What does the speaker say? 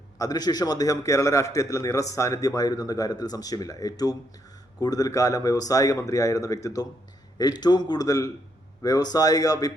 അതിനുശേഷം അദ്ദേഹം കേരള രാഷ്ട്രീയത്തിലെ നിറസാന്നിധ്യമായിരുന്നു എന്ന കാര്യത്തിൽ സംശയമില്ല. ഏറ്റവും കൂടുതൽ കാലം വ്യവസായിക മന്ത്രിയായിരുന്ന വ്യക്തിത്വം, ഏറ്റവും കൂടുതൽ വ്യവസായിക